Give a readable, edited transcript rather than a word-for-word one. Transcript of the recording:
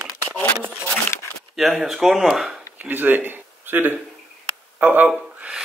Ja, jeg skårer mig. Kan lige se. Se det. Au, au.